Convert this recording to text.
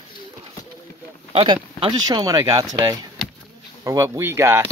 Okay, I'm just showing what I got today, or what we got.